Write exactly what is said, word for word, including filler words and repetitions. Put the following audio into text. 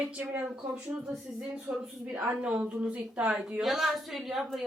Evet Cemile Hanım, komşunuz da sizin sorumsuz bir anne olduğunuzu iddia ediyor. Yalan söylüyor abla.